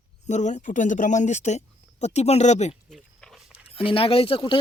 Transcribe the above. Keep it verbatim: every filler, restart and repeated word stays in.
बरोबर आहे? फुटव्यांचं प्रमाण दिसतंय, पत्ती पण रफ आहे आणि नागाळीचा कुठे.